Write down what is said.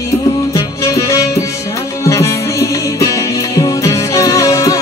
إن شاء الله تصيب عيون.